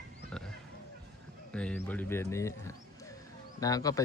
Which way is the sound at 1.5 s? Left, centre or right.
Centre.